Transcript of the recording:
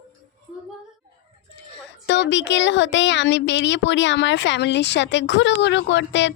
তো বিকেল হতেই আমি বেরিয়ে পড়ি আমার ফ্যামিলির সাথে ঘুরু ঘুরু করতে।